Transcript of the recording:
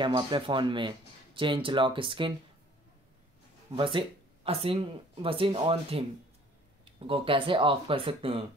हम अपने फ़ोन में change lock screen वसिन on theme को कैसे ऑफ कर सकते हैं।